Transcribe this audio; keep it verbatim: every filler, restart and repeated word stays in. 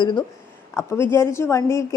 അപ്പോൾ വിചാരിച്ചു വണ്ടിയിൽ.